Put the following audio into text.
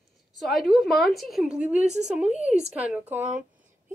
So I do have Monty completely disassembled. He's kind of a clown.